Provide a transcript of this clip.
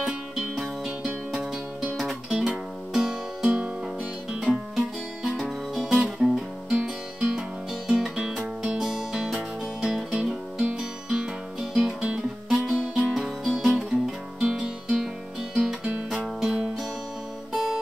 (no speech)